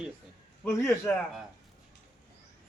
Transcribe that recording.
বহি আছে। হ্যাঁ।